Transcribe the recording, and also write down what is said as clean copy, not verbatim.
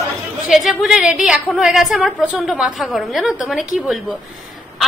সেজে গুজে রেডি এখন হয়ে গেছে। আমার প্রচন্ড মাথা গরম জানো তো, মানে কি বলবো।